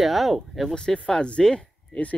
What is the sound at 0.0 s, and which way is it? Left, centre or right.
Speech, centre.